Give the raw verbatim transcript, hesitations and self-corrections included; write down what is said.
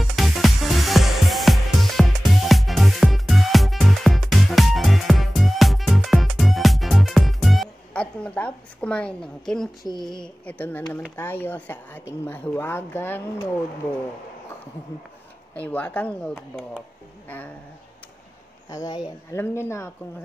At matapos kumain ng kimchi, ito na naman tayo sa ating mahiwagang notebook. Mahiwagang notebook na lagayan. Alam nyo na kung